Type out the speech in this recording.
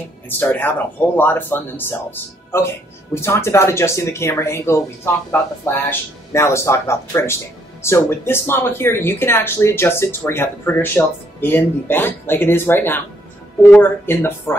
And start having a whole lot of fun themselves. Okay, we've talked about adjusting the camera angle, we've talked about the flash, now let's talk about the printer stand. So with this model here, you can actually adjust it to where you have the printer shelf in the back, like it is right now, or in the front.